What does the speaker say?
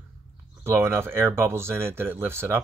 Blow enough air bubbles in it that it lifts it up.